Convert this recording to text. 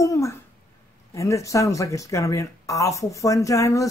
And it sounds like it's going to be an awful fun time.